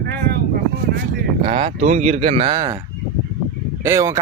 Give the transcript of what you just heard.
ஆ, தூங்கி இருக்கேண்ணா. ஏய், உன்.